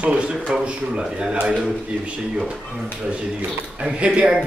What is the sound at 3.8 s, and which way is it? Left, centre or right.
Speech, centre.